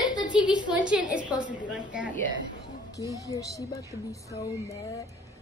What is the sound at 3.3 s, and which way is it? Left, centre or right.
Speech, centre.